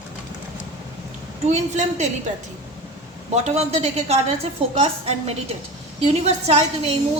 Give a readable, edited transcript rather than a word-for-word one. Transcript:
Twin flame telepathy. Bottom of the ডেকে card আছে focus and meditate. Universe চায় তুমি এই মুহূর্তে।